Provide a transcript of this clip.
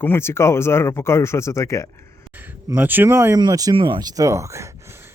Кому цікаво, зараз покажу, що це таке. Начинаємо начинать. Так.